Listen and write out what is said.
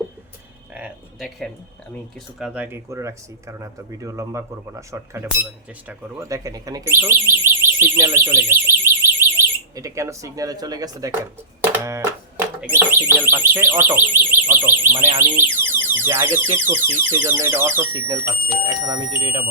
দেখেন, আমি কিছু কাজ আগে করে রাখছি, কারণ এত ভিডিও লম্বা করব না, শর্টকাটে বোঝানোর চেষ্টা করব। দেখেন, এখানে কিন্তু সিগন্যালে চলে গেছে। এটা কেন সিগন্যালে চলে গেছে দেখেন, এটা কিন্তু সিগন্যাল পাচ্ছে অটো অটো, মানে আমি যে আগে চেক করছি সেই জন্য এটা অটো সিগন্যাল পাচ্ছে। এখন আমি যদি এটা